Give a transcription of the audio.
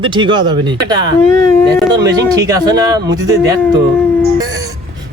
ঠিক হওয়া যাবে নি। বেটা দেখ তো তোর মেশিন ঠিক আছে না, মুতিতে দেখ তো।